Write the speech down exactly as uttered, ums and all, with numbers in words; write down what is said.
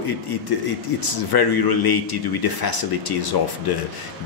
It, it, it, it's very related with the facilities of the.